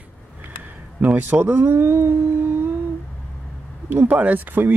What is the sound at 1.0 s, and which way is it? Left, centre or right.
Speech, right.